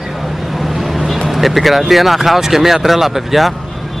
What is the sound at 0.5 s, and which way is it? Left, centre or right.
Vehicle, centre.